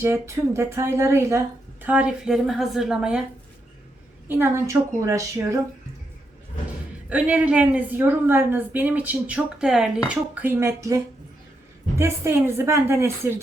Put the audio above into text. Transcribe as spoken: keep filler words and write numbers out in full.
Tüm detaylarıyla tariflerimi hazırlamaya inanın çok uğraşıyorum. Önerileriniz, yorumlarınız benim için çok değerli, çok kıymetli. Desteğinizi benden esirgemeyin.